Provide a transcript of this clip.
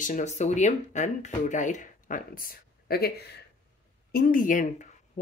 Of sodium and chloride ions. Okay. In the end,